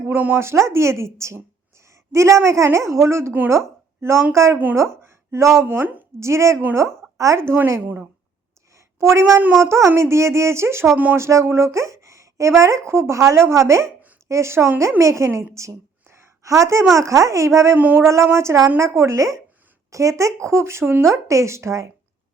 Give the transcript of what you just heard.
গুঁড়ো মশলা দিয়ে দিচ্ছি। দিলাম এখানে হলুদ গুঁড়ো, লঙ্কার গুঁড়ো, লবণ, জিরে গুঁড়ো আর ধনে গুঁড়ো। পরিমাণ মতো আমি দিয়ে দিয়েছি সব মশলাগুলোকে। এবারে খুব ভালোভাবে এর সঙ্গে মেখে নিচ্ছি। হাতে মাখা এইভাবে মৌরলা মাছ রান্না করলে খেতে খুব সুন্দর টেস্ট হয়।